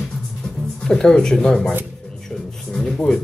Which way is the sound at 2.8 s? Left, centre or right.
Centre.